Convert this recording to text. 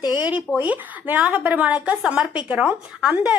தேடி போய் விநாயகர் பெருமானுக்கு சமர்ப்பிக்கிறோம். அந்த